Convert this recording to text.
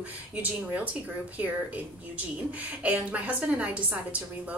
Eugene Realty Group here in Eugene, and my husband and I decided to relocate.